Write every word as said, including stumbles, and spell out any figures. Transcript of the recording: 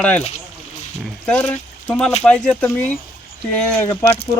काढायला. तर तुम्हाला पाहिजे तर मी ते पाठपुरा.